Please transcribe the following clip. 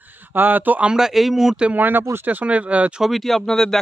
তো আমরা এই মুহূর্তে ময়নাপুর স্টেশনের ছবিটি আপনাদের।